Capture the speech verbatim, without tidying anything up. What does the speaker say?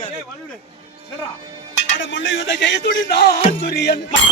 அட மல்யுத்தம் செய்ய துணிந்தான் துரியன்.